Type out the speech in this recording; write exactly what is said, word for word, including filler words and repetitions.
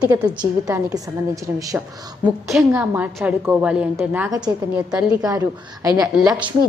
వ్యక్తిగత జీవితానికి సంబంధించిన విషయం ముఖ్యంగా మాట్లాడుకోవాలి అంటే నాగ చైతన్య తల్లి గారు అయిన లక్ష్మీ.